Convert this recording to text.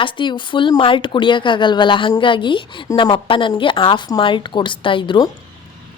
ಜಾಸ್ತಿ full malt ಕುಡಿಯೋಕ್ಕಾಗಲ್ವಲ್ಲ, ಹಾಗಾಗಿ ನಮ್ಮಪ್ಪ ನನಗೆ ಹಾಫ್ ಮಾಲ್ಟ್ ಕೊಡಿಸ್ತಾಯಿದ್ರು.